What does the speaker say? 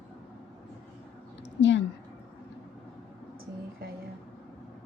Yan. Sige, kaya.